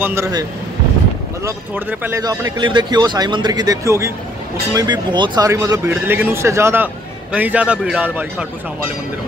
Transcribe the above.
अंदर से मतलब थोड़ी देर पहले जो आपने क्लिप देखी हो साई मंदिर की देखी होगी, उसमें भी बहुत सारी मतलब भीड़ थी, लेकिन उससे ज़्यादा कहीं ज़्यादा भीड़ आज भाई खाटू श्याम वाले मंदिर में।